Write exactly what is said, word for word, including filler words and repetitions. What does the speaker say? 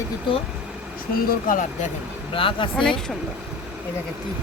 কিন্তু সুন্দর কালার দেখেন, ব্ল্যাক আছে। অনেক সুন্দর। এই দেখেন।